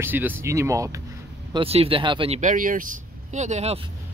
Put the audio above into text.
Mercedes Unimog. Let's see if they have any barriers. Yeah, they have.